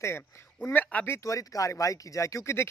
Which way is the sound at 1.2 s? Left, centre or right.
Left.